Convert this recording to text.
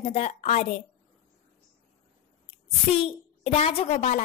ആര്? സി. രാജഗോപാല.